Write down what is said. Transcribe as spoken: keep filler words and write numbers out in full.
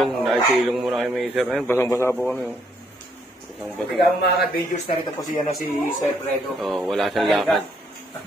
Naisilong muna kay may sir na yun. Basang-basa po kami. Oh. Basang-basa. Ikaw mga ka-adventures, narito po si, ano, si Sir Fredo. Oh, wala siyang lakad.